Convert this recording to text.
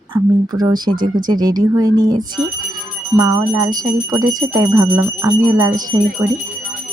আমি পুরো সেজেগুজে রেডি হয়ে নিয়েছি। মাও লাল শাড়ি পরেছে, তাই ভাবলাম আমিও লাল শাড়ি পরি।